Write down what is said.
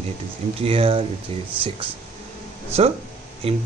It is empty here, which is 6. So empty.